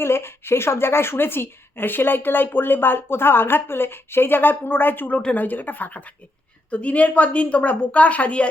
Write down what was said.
গেলে সেই সব জায়গায় শুনেছি সেলাই টেলাই পড়লে বা কোথাও আঘাত পেলে সেই জায়গায় পুনরায় চুল ওঠে না, ওই জায়গাটা ফাঁকা থাকে। তো দিনের পর দিন তোমরা বোকা সাজিয়ে।